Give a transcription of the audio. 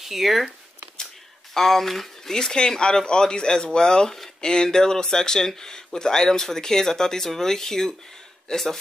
Here. These came out of Aldi's as well in their little section with the items for the kids. I thought these were really cute. It's a